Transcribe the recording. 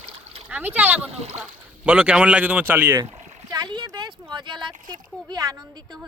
আমি চালাবো নৌকা। বলো কেমন লাগছে তোমার চালিয়ে? চালিয়ে বেশ মজা লাগছে, খুবই আনন্দিত।